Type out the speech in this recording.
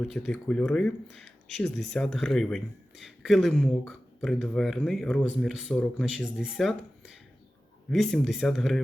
Кольори 60 гривень. Килимок придверний, розмір 40 на 60, 80 гривень.